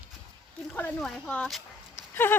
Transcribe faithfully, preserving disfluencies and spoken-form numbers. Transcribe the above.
กินคนละหน่วยพอ